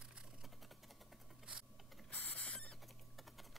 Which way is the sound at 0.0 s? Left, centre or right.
Centre.